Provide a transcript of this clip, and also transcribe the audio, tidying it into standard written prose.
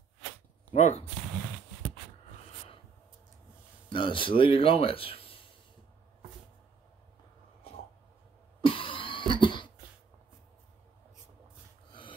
Welcome. Now, Selena Gomez.